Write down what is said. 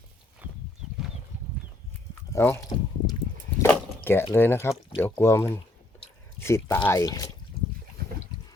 เอา แกะเลยนะครับ เดี๋ยวกลัวมัน สิตาย